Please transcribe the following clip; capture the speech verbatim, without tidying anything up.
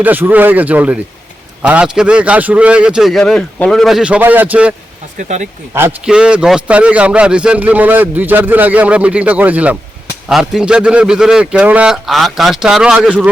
এটা শুরু হয়ে গেছে অলরেডি, আর আজকে থেকে কাজ শুরু হয়ে গেছে। এখানে কলোনিবাসী সবাই আছে। আজকে তারিখ কি? আজকে দশ তারিখ। আমরা রিসেন্টলি মনে হয় দুই চার দিন আগে আমরা মিটিংটা করেছিলাম, আর তিন চার দিনের ভিতরে, কেননা আ- কাজটা আরও আগে শুরু।